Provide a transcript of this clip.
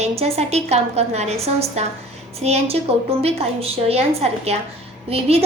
त्यांच्यासाठी काम करणाऱ्या संस्था, स्त्रियांचे कौटुंबिक आयुष्य यांसारख्या विविध.